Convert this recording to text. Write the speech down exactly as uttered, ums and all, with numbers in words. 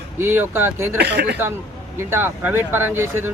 ఈ యొక్క కేంద్ర ప్రభుత్వం గింట ప్రైవేట్ పరం చేసేది.